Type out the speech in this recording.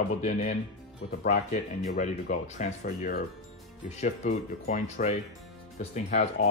Double DIN in with a bracket and you're ready to go. Transfer your shift boot, your coin tray. This thing has all